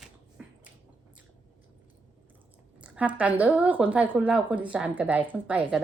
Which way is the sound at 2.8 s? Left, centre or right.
Centre.